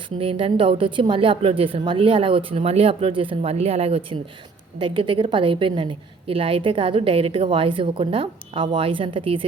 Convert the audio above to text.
ఏంటని డౌట్ వచ్చి మళ్ళీ అప్లోడ్ చేశాను. మళ్ళీ అలాగే వచ్చింది. మళ్ళీ అప్లోడ్ చేశాను. మళ్ళీ అలాగే వచ్చింది. దగ్గర దగ్గర 10 అయిపోయిందండి. ఇలా అయితే కాదు, డైరెక్ట్గా వాయిస్ ఇవ్వకుండా ఆ వాయిస్ అంతా తీసి.